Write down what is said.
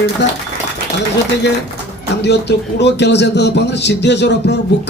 ಹೇಳ್ತಾ, ಅದರ ಜೊತೆಗೆ ನಮ್ದು ಇವತ್ತು ಕೂಡುವ ಕೆಲಸ ಎಂತದಪ್ಪ ಅಂದ್ರೆ ಸಿದ್ದೇಶ್ವರಪ್ಪನವ್ರ ಬುಕ್.